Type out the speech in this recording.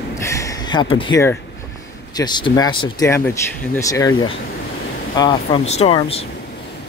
Happened here, just massive damage in this area from storms.